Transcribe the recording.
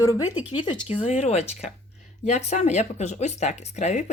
Робити квіточки з огірочка. Як саме, я покажу ось так. З краю.